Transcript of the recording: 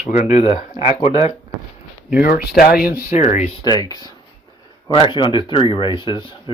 We're going to do the Aqueduct New York Stallion Series Stakes. We're actually going to do three races.